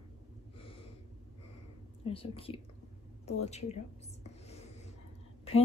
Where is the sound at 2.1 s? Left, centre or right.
Centre.